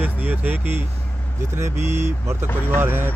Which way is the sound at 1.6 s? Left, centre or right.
Right.